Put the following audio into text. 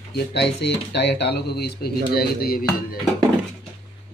ये टाई से ये टाई हटा लो क्योंकि इस पर हीट जाएगी तो ये भी जल जाएगी।